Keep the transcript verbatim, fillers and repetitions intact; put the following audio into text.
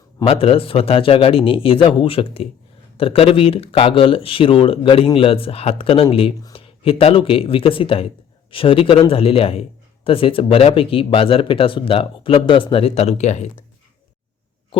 मात्र स्वतःच्या गाडीने ये जा होऊ शकते. तर करवीर, कागल, शिरोळ, गडहिंग्लज, हातकणंगले हे तालुके विकसित आहेत, शहरीकरण झालेले आहे. तसेच बऱ्यापैकी बाजारपेठासुद्धा उपलब्ध असणारे तालुके आहेत.